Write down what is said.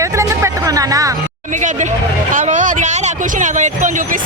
చేతులు ఎందుకు పెట్టుకున్నానా? మీకు అది అవో అది కాదు, ఆ క్వశ్చన్ అవో ఎత్తుకొని చూపిస్తా.